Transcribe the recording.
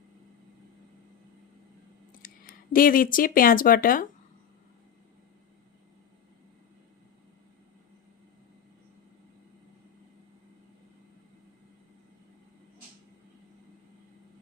দিয়ে দিচ্ছি পেঁয়াজ বাটা।